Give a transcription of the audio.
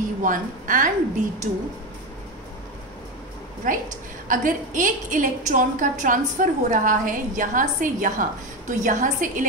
B1 and B2, right? अगर एक electron का ट्रांसफर हो रहा है यहां से यहां, तो यहां से।